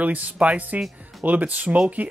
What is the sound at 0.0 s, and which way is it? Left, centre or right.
Speech, right.